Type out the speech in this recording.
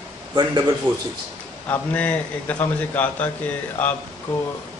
1446। आपने एक दफ़ा मुझे कहा था कि आपको।